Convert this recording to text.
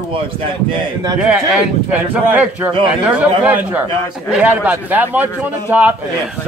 Was that day. Yeah, and there's a picture. And there's a picture. We had about that much on the top and